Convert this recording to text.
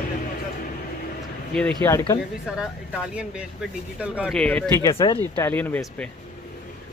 ये देखिए आर्टिकल, ये भी सारा इटालियन बेस पे डिजिटल का। ओके ठीक है sir, Italian base पे।